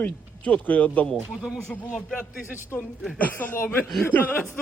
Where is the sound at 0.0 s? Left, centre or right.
Left.